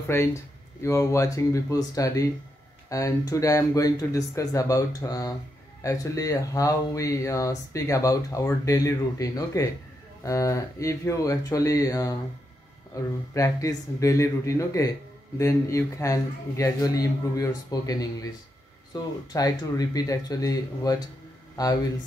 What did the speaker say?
Friend, you are watching Bipul Study, and today I am going to discuss about actually how we speak about our daily routine. Okay, if you actually practice daily routine, okay, then you can gradually improve your spoken English. So try to repeat actually what I will.